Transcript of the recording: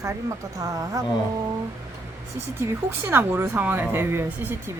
가림막도 다 하고 CCTV 혹시나 모를 상황에 대비해 CCTV.